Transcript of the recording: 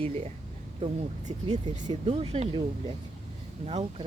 Тому ці квіти всі дуже люблять на Україні.